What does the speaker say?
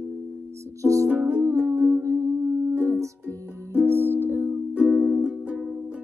So just for a moment, let's be still.